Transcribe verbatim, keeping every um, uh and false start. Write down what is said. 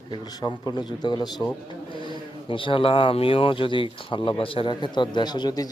এগুলো সম্পূর্ণ জুতোগুলো সফট। ইনশাআল্লাহ আমিও যদি আল্লাহ বাঁচায় রাখে তো দেশে যদি।